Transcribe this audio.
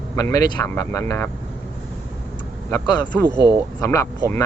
มันไม่ได้ฉ่ำแบบนั้นนะครับ แล้วก็สู้โฮสำหรับผมนะ